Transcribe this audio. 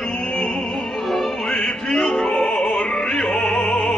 Lui più glorioso.